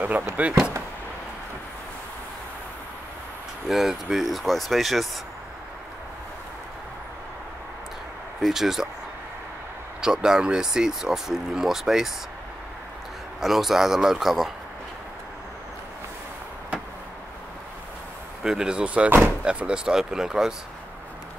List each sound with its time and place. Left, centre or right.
0.4 s speech: right
3.6 s speech: centre
8.4 s speech: centre
10.0 s speech: centre
13.4 s speech: centre
18.4 s speech: centre